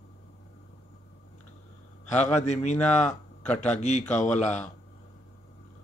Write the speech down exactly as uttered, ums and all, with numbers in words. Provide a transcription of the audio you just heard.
هغه د مینه کټګي کوله.